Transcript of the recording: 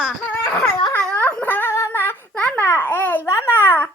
Mama, halo, halo, mama, mama, mama, ej, mama!